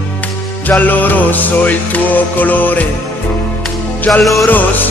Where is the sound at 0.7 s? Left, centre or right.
Left.